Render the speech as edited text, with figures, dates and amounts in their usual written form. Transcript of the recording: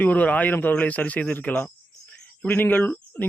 ஒருவர் 1000 தவறுகளை சரி செய்து இருக்கலாம். இப்படி நீங்கள்.